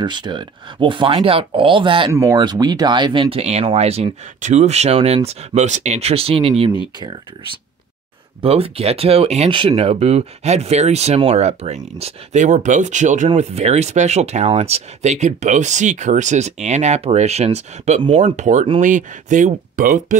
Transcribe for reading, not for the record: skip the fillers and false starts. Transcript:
Understood. We'll find out all that and more as we dive into analyzing two of Shonen's most interesting and unique characters. Both Geto and Shinobu had very similar upbringings. They were both children with very special talents. They could both see curses and apparitions, but more importantly, they both